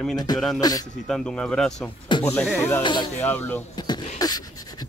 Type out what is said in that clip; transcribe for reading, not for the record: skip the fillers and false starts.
Termines llorando necesitando un abrazo por la entidad de la que hablo.